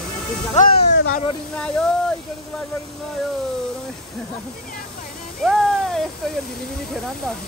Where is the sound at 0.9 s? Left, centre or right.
Left.